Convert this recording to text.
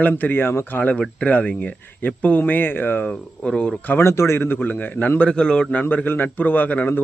தெரியாமல் காலை வெட்டுறாதீங்க. எப்பவுமே ஒரு கவனத்தோடு இருந்து கொள்ளுங்க. நண்பர்கள் நட்புறவாக நடந்து.